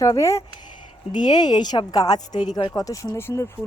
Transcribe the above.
টবে দিয়ে এই সব গাছ তৈরি করে, কত সুন্দর সুন্দর ফুল।